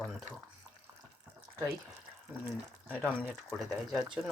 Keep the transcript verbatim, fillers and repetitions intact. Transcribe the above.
গন্ধটাই dominate করে দেয়, যার জন্য।